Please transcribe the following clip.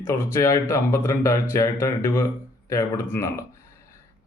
തുടർച്ചയായിട്ട് 52 ആഴ്ചയായിട്ട് ഇടിവ് രേഖപ്പെടുത്തുന്നുണ്ട്.